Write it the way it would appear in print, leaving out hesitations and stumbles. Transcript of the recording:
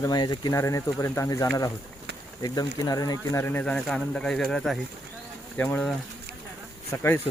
याच्या किनाऱ्याने तोपर्यंत आम्ही जाणार आहोत. एकदम किनाऱ्याने किनाऱ्याने जाण्याचा आनंद काही वेगळाच आहे. त्यामुळं सकाळी.